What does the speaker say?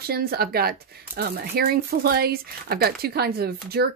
I've got herring fillets. I've got two kinds of jerky.